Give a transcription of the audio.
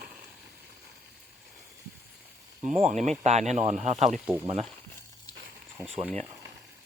ม่วงนี่ไม่ตายแน่นอนเท่าที่ปลูกมานะ ของสวนเนี้ย